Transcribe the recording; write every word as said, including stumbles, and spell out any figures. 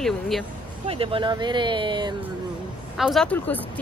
Le unghie. Poi devono avere... Ha usato il cosettino.